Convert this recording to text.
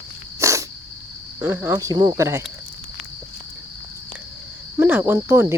เอาขี้มูกก็ได้ มันหนักอ้นต้นดิ